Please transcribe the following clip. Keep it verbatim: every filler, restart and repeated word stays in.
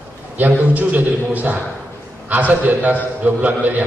Yang tujuh udah jadi pengusaha. Aset di atas dua puluhan miliar.